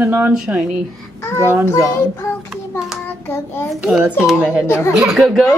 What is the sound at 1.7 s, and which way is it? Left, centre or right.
Child singing, left.